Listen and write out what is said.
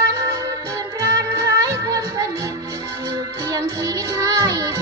นคืนพรานไร้ความสนิทอยู่เพียงคิดให้